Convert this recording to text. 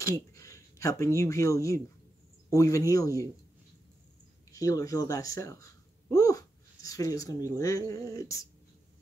Keep helping you heal you, or even heal you. Heal or heal thyself. Woo! This video is going to be lit.